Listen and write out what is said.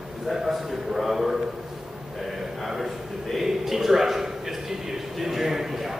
Is that passenger per hour average the day? Teacher actually, it's TPH. During peak hours.